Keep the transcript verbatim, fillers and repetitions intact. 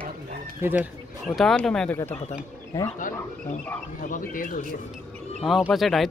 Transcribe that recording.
इधर उतार लो, मैं तो कहता पता है। हाँ हवा भी तेज़ हो रही है। हाँ, ऊपर से ढाई।